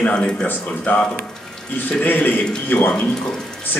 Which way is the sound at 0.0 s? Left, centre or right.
Left.